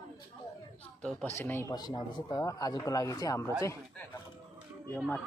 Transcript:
यस्तो पसिनै पसिना आउँदैछ। त आजको लागि चाहिँ हाम्रो चाहिँ यो माथि।